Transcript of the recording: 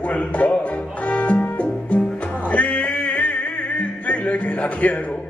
Vuelta y dile que la quiero.